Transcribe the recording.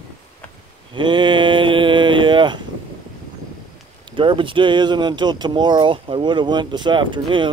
And yeah, garbage day isn't until tomorrow. I would have went this afternoon.